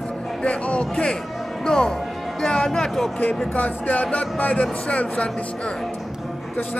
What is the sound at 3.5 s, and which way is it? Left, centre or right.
Speech, left.